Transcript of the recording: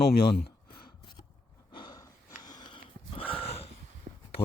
오면.